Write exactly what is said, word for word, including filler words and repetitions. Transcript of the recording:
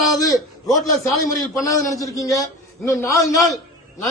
ரோட்ல சாலை மறியல் பண்ணாத நினைச்சிருக்கீங்க. இன்னும் நாலு நாள்.